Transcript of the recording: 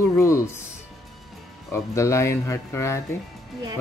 Rules of the Lionheart Karate? Yes.